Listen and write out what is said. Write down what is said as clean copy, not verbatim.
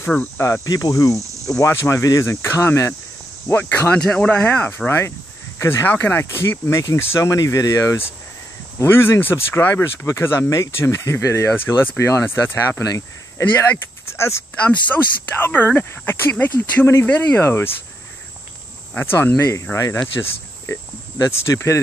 For people who watch my videos and comment, what content would I have, right? Because how can I keep making so many videos, losing subscribers because I make too many videos? Because let's be honest, that's happening. And yet I'm so stubborn, I keep making too many videos. That's on me, right? That's stupidity.